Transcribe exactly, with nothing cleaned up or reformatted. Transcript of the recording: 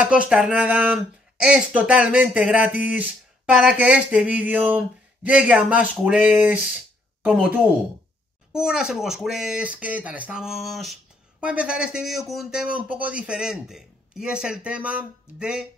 A costar nada, es totalmente gratis para que este vídeo llegue a más culés como tú. Buenas, amigos culés, ¿qué tal estamos? Voy a empezar este vídeo con un tema un poco diferente y es el tema de